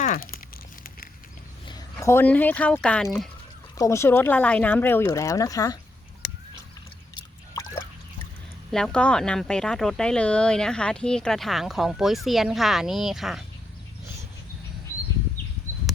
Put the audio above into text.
คนให้เข้ากัน ผงชูรสละลายน้ำเร็วอยู่แล้วนะคะ แล้วก็นำไปราดรสได้เลยนะคะ ที่กระถางของโป๊ยเซียนค่ะนี่ค่ะ